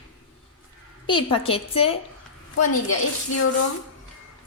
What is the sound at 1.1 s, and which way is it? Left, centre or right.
Speech, centre.